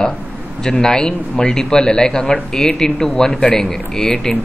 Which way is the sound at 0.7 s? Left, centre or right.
Centre.